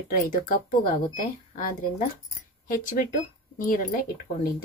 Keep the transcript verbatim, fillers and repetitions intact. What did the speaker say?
ಬಿಟ್ಟರೆ ಇದು ಕಪ್ಪುಗಾಗುತ್ತೆ, ಆದ್ದರಿಂದ ಹೆಚ್ಚಿಬಿಟ್ಟು ನೀರಲ್ಲೇ ಇಟ್ಕೊಂಡಿದ್ದೆ.